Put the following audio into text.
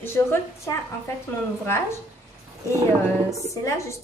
Je retiens en fait mon ouvrage et c'est là justement.